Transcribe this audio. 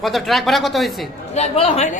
কত ট্রাক ভাড়া কত হয়েছে? ট্রাক ভাড়া হয়নি।